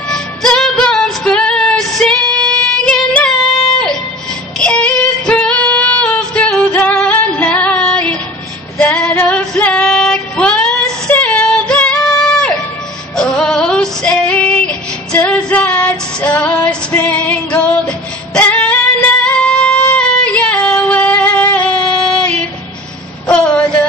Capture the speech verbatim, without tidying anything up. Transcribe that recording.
The bombs bursting in air gave proof through the night that our flag was still there. Oh, say does that star-spangled banner yet wave o'er the